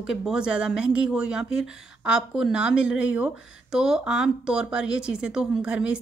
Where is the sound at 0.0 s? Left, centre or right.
Centre.